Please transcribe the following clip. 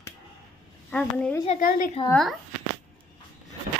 अपनी भी शक्ल दिखाओ।